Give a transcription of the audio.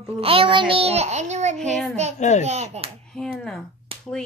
Anyone need to stick together. Hannah, please.